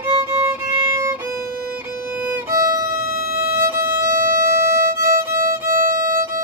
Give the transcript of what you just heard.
(no speech)